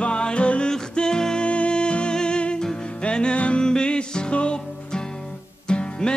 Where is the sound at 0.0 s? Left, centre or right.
Left.